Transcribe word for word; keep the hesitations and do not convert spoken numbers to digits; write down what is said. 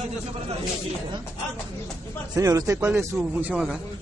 Señor, ¿usted cuál es su función acá?